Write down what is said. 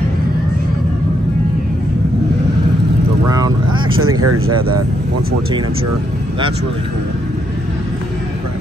The round, actually I think Heritage had that. 114, I'm sure. That's really cool.